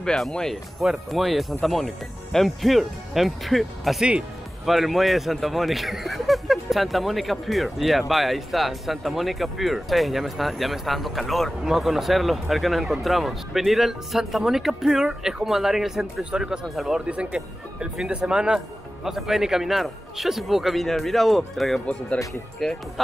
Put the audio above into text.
Vea, muelle, puerto, muelle Santa Mónica. En Pier, así, para el muelle de Santa Mónica. Santa Mónica Pier. Yeah, vaya, ahí está, Santa Mónica Pier. Sí, ya me está dando calor. Vamos a conocerlo, a ver qué nos encontramos. Venir al Santa Mónica Pier es como andar en el centro histórico de San Salvador. Dicen que el fin de semana no se puede ni caminar. Yo sí puedo caminar, mira vos. ¿Será que me puedo sentar aquí? ¿Qué?